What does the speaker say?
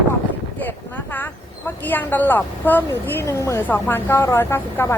ขอบ 17 นะคะ เมื่อกี้ยางดันลอปเพิ่มอยู่ที่ 12,999 บาท